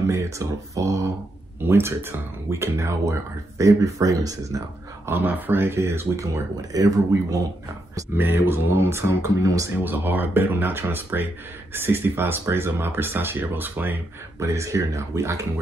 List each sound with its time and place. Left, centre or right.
0.0 s speech: right
1.6 s speech: right
2.5 s speech: right
5.0 s speech: right
8.2 s speech: right
9.2 s speech: right
9.8 s speech: right
14.4 s speech: right